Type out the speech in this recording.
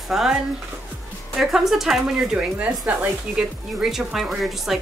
Fun. There comes a time when you're doing this that like you reach a point where you're just like,